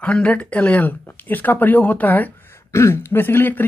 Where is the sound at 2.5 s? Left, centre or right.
Left.